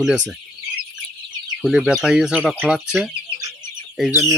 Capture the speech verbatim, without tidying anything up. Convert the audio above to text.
ফুলেছে, ফুলে ব্যথা হয়েছে, ওটা খোঁড়াচ্ছে, এই জন্য।